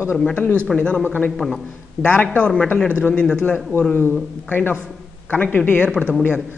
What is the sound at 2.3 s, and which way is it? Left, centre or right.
Speech, left.